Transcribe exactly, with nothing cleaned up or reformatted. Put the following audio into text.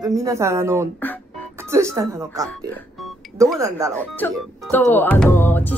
皆さん、あの、靴下なのかっていう。どうなんだろうっていう。ちょっと、あの、知